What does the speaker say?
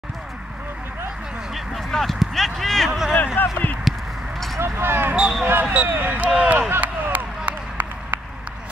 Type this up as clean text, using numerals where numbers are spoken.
Nie strać! Nie kim! Dawid!